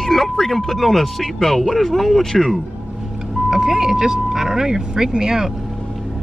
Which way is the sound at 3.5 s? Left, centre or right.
Centre.